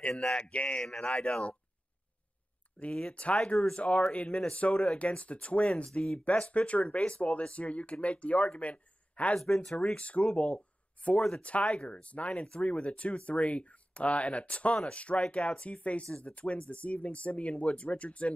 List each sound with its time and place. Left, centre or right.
0.1 s speech: centre
0.4 s speech: left
0.8 s speech: centre
3.0 s speech: left
8.5 s a sound: left
9.5 s speech: centre
9.9 s speech: left